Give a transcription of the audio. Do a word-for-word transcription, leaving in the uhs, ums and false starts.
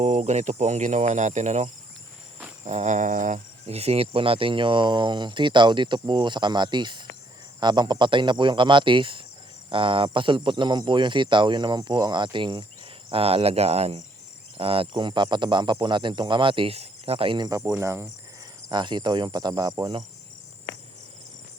Ganito po ang ginawa natin, ano. Uh, isisingit po natin yung sitaw dito po sa kamatis. Habang papatay na po yung kamatis, uh, pasulpot naman po yung sitaw, yun naman po ang ating uh, alagaan. At kung papatabaan pa po natin itong kamatis, kakainin pa po ng uh, sitaw yung pataba po, no.